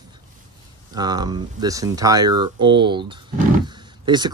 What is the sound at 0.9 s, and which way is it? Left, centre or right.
Speech, centre.